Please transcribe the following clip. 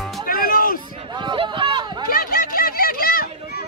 Clear, clear, clear, clear, clear.